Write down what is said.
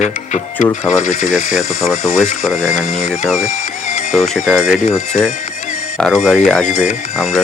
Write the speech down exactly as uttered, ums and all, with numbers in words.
প্রচুর খাবার বেঁচে গেছে, এত খাবার তো ওয়েস্ট করা যায় না, নিয়ে যেতে হবে। তো সেটা রেডি হচ্ছে, আরও গাড়ি আসবে। আমরা।